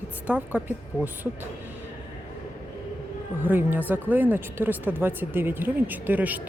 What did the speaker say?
Підставка під посуд. Гривня заклеєна, 429 гривень, 4 штуки.